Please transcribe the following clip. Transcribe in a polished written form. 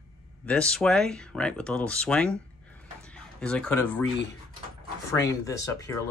This way, right, with a little swing, is I could have reframed this up here a little.